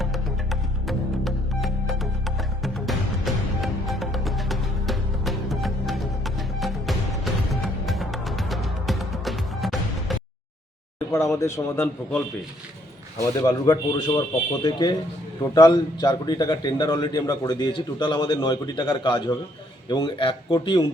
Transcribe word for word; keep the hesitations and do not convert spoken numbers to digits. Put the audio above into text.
এরপর আমাদের সমাধান প্রকল্পে আমাদের বালুরঘাট পৌরসভার পক্ষ থেকে টোটাল চার কোটি টাকার টেন্ডার অলরেডি আমরা করে দিয়েছি। টোটাল আমাদের নয় কোটি টাকার কাজ হবে এবং এক কোটি।